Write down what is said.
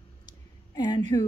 And who